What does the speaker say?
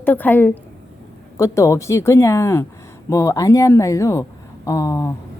설득할 것도 없이 그냥 뭐 아니한 말로.